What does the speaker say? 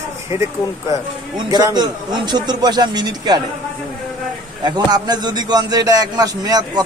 সেটা কোন 69 পয়সা মিনিট কাটে। এখন আপনি যদি কন যে এটা এক মাস মেয়াদ।